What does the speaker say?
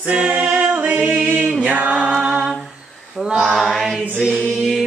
Celiņā, lai dzīvo.